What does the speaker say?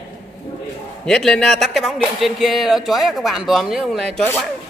Nhét lên tắt cái bóng điện trên kia nó chói các bạn tòm nhé, không này chói quá.